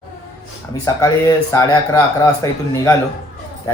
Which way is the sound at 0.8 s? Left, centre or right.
Centre.